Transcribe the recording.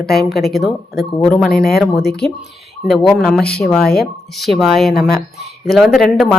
Time கிடைக்குதோ அதுக்கு 1 மணி நேரம் ஒதுக்கி இந்த ஓம் நம சிவாய சிவாய நம. இதில் வந்து 2.